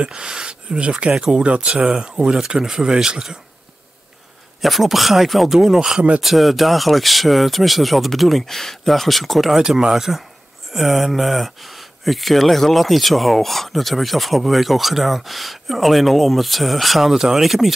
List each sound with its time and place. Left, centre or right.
0.0 s speech: centre
4.6 s speech: centre
9.6 s speech: centre